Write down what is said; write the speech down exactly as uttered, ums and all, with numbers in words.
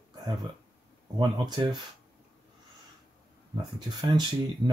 Have a one octave, nothing too fancy. No.